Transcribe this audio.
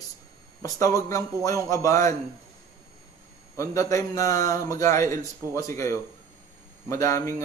Basta wag lang po kayong kabahan. On the time na mag-IELTS po kasi kayo, madaming